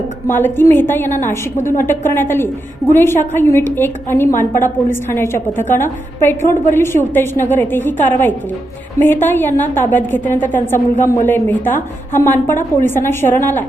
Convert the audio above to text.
मालती मेहता यांना नाशिकमधून अटक करण्यात आली. गुन्हे शाखा युनिट 1 आणि मानपाडा पोलीस ठाण्याच्या पथकानं पेठ रोडवरील शिवतेज नगर येथे ही कारवाई केली. मेहता यांना ताब्यात घेतल्यानंतर त्यांचा मुलगा मलय मेहता हा मानपाडा पोलिसांना शरण आला.